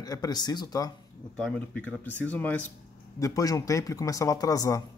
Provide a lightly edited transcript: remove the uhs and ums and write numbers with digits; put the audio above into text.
É preciso, tá? O timer do Pico era preciso, mas depois de um tempo ele começava a atrasar.